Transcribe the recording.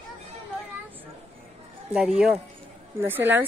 Darío, no se lanza.